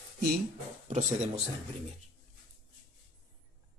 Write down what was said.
Y procedemos a imprimir.